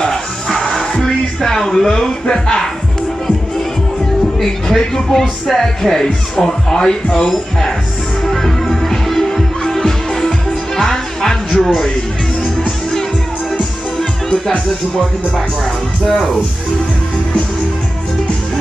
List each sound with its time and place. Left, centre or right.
0.0 s music: centre
1.0 s speech: centre
4.4 s speech: centre
8.3 s music: centre
11.6 s speech: centre